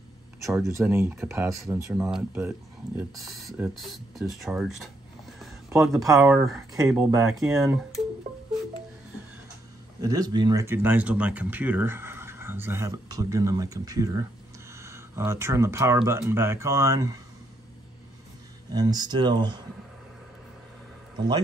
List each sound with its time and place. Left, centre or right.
0.7 s speech: centre
10.0 s speech: centre
18.7 s speech: centre